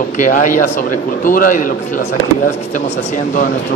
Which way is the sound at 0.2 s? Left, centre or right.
Left.